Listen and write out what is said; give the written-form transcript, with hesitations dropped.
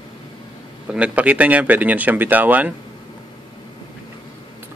Pag nagpakita niya, pwede niyo siyang bitawan.